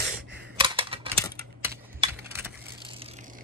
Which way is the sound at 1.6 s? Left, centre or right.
Centre.